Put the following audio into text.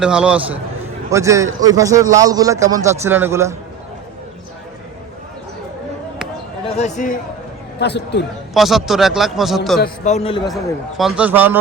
ভালো আছে। ওই যে ওই পাশের লালগুলা কেমন যাচ্ছিলেন এগুলা? এটা চাইছি 75। 75, 1,75,000। 50-52 হলে বেচা যাবে। 50-52।